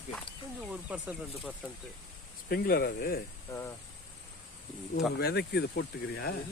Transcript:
கொஞ்சம் 1% 2%. ஸ்ப்ரிங்க்லர் அது. விதைக்கு இதை போட்டுக்கிறியா?